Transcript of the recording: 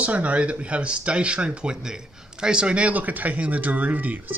Also know that we have a stationary point there. Okay, so we need to look at taking the derivatives.